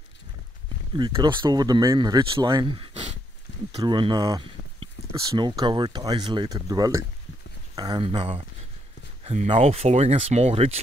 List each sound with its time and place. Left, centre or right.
0.9 s speech: centre